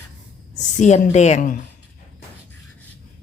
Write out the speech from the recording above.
เซียนแดง